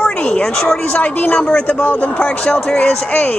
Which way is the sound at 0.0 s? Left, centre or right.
Left.